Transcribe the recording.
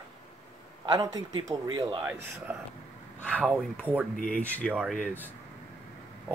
I don't think people realize how important the HDR is.